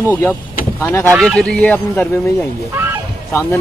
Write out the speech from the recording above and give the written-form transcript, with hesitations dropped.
हो गया, खाना खा के फिर ये अपने दरबे में ही आएंगे सामने।